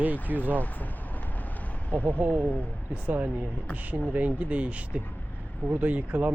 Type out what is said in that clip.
206. Ohoho, bir saniye. İşin rengi değişti. Burada yıkılan